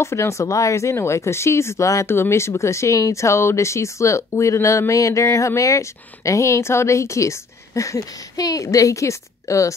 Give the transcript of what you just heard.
Of them some liars anyway, because she's lying through a mission because she ain't told that she slept with another man during her marriage, and he ain't told that he kissed. That he kissed.